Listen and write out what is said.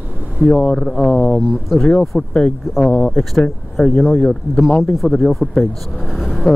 Your rear foot peg extend, you know, the mounting for the rear foot pegs.